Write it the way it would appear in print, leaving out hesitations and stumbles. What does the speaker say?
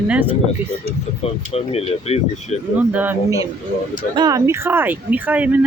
Емінеску. Це фамілія, прізвище якогось Ну да, там молдавського відомого. А, Міхай. Міхай.